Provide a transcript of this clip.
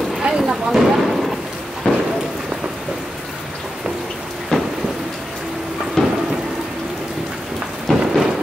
Ay, naku, ang dami.